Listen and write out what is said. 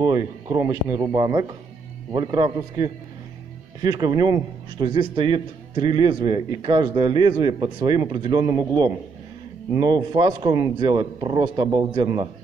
Кромочный рубанок валькрафтовский. Фишка в нем, что здесь стоит три лезвия, и каждое лезвие под своим определенным углом. Но фаску он делает просто обалденно.